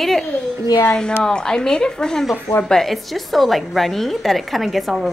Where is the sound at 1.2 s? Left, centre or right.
Centre.